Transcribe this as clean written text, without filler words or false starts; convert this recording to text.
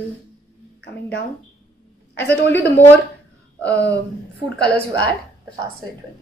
Coming down. As I told you, the more food colors you add, the faster it will be.